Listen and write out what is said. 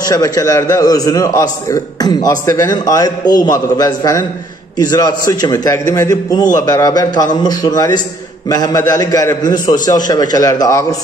Şəbəkələrdə özünü AzTV-nin aid olmadığı vəzifənin icraçısı kimi təqdim edib. Bununla bərabər tanınmış jurnalist Məhəmmədəli Qəriblini sosial şəbəkələrdə ağır.